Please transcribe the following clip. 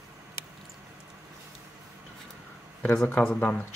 Для заказа данных.